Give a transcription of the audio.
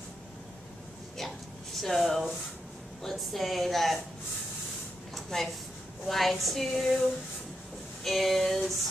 Yeah, so let's say that my y2 is